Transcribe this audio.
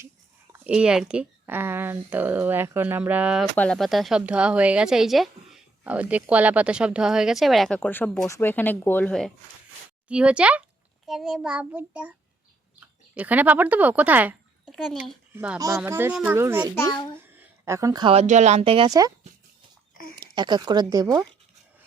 এই আর কি। তো এখন আমরা কলা পাতা সব ধোয়া হয়ে গেছে, এই যে ওদের কলা পাতা সব ধোয়া হয়ে গেছে। এবার এক এক করে সব বসবো এখানে গোল হয়ে। কি হয়েছে? এখানে পাপড় দেবো? কোথায়? এখানে। বাবা, আমাদের পুরো রেডি। এখন খাওয়ার জল আনতে গেছে, এক এক করে দেবো।